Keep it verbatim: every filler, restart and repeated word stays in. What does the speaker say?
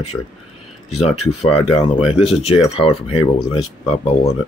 Hampshire. He's not too far down the way. This is J F Howard from Haverhill with a nice bubble in it.